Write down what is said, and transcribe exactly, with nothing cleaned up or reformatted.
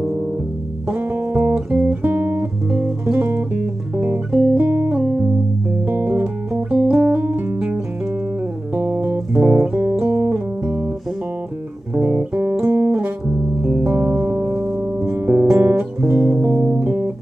(no speech)